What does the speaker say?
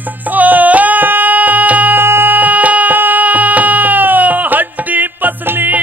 ओ हड्डी पसली।